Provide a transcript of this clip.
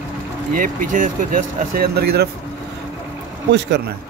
ये पीछे से इसको जस्ट ऐसे अंदर की तरफ पुश करना है।